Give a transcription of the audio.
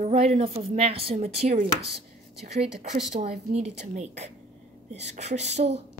The right enough of mass and materials to create the crystal I've needed to make. This crystal.